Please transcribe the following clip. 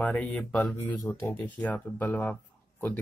हमारे ये bulb use होते हैं। देखिए यहाँ पे बल्ब आपको।